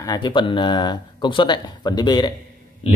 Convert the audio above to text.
Cái phần công suất đấy, phần dB đấy.